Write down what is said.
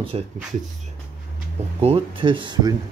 Seite sitzt. Oh Gottes Willen.